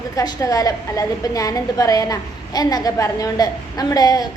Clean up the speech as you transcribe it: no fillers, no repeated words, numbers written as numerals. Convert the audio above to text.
കഷ്ടകാലം, അല്ലാതെ ഇപ്പം ഞാനെന്ത് പറയാനാ എന്നൊക്കെ പറഞ്ഞുകൊണ്ട് നമ്മുടെ